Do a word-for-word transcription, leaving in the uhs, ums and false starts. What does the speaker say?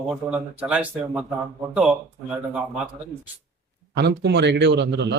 ಓಟುಗಳನ್ನು ಚಲಾಯಿಸ್ತೇವೆ ಅಂತ ಅಂದ್ಕೊಂಡು ಎರಡು ಮಾತುಗಳನ್ನು ಮುಗಿಸ್ತೇನೆ. ಅನಂತಕುಮಾರ್ ಹೆಗಡೆ ಅವರು ಅಂದ್ರಲ್ಲ.